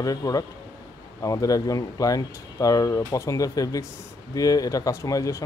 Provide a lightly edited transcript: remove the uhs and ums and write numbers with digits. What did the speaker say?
Product. আমাদের একজন client তার পছন্দের ফেব্রিক্স দিয়ে এটা কাস্টমাইজেশন।